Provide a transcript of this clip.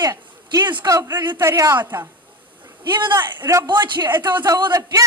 Киевского пролетариата. Именно рабочие этого завода.